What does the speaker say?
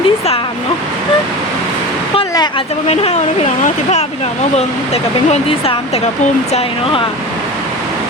ที่สามเนาะ คนแรกอาจจะบ่แม่นเฮาเนาะพี่น้องเนาะที่พาพี่น้องมาเบิ่งแต่ก็เป็นคนที่สามแต่ก็ภูมิใจเนาะค่ะ